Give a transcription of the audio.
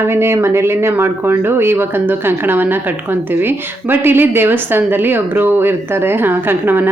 ನಾವೇನೆ ಮನೆಯಲ್ಲಿನೇ ಮಾಡಿಕೊಂಡು ಈ ಒಂದು ಕಂಕಣವನ್ನು ಕಟ್ಕೊತೀವಿ. ಬಟ್ ಇಲ್ಲಿ ದೇವಸ್ಥಾನದಲ್ಲಿ ಒಬ್ಬರು ಇರ್ತಾರೆ ಕಂಕಣವನ್ನು.